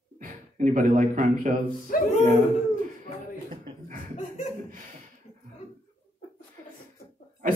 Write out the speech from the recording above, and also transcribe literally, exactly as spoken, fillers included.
Anybody like crime shows? Yeah. I